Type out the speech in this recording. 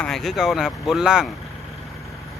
ให้คือเก่านะครับ บนล่าง